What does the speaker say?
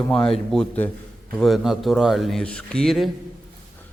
Мають бути в натуральній шкірі.